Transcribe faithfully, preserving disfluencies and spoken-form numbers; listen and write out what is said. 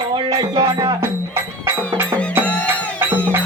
ஓலைக்கோனா.